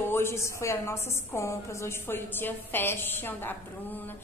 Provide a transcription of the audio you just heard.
Hoje isso foi as nossas compras, hoje foi o dia fashion da Bruna.